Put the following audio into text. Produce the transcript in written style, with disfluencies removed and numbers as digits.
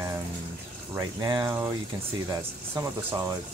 And right now you can see that some of the solids